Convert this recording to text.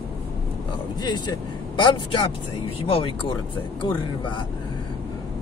O, widzieliście? Pan w czapce i w zimowej kurce. Kurwa.